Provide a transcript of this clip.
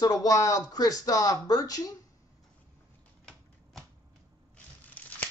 Wild, Christoph Bertschy.